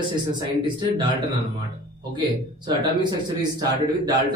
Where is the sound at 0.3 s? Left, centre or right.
Centre.